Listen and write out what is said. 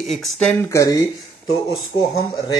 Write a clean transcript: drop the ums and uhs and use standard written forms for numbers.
Extend करे तो उसको हम।